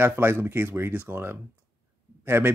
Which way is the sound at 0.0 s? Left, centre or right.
Right.